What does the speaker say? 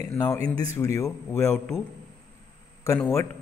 Now in this video we have to convert